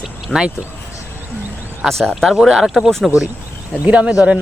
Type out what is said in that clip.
নাই তো। আচ্ছা, তারপরে আরেকটা প্রশ্ন করি, গ্রামে ধরেন।